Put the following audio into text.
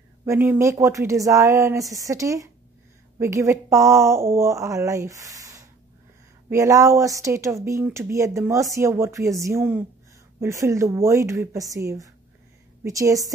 When we make what we desire a necessity, we give it power over our life. We allow our state of being to be at the mercy of what we assume will fill the void we perceive. We chase